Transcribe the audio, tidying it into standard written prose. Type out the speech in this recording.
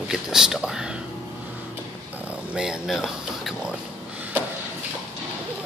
Get this star. Oh man, no. Come on.